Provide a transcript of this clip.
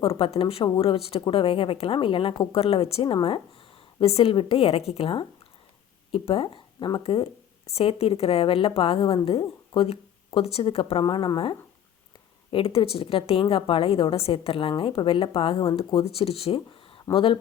ஒரு 10 நிமிஷம் ஊற வச்சுட்டு கூட வேக வைக்கலாம். இல்லைன்னா குக்கரில் வச்சு நம்ம விசில் விட்டு இறக்கிக்கலாம். இப்போ நமக்கு சேர்த்திருக்கிற வெள்ளைப்பாகு வந்து கொதிச்சதுக்கப்புறமா நம்ம எடுத்து வச்சுருக்கிற தேங்காய் பாலை இதோட சேர்த்துடலாங்க. இப்போ வெள்ளைப்பாகு வந்து கொதிச்சிருச்சு. முதல்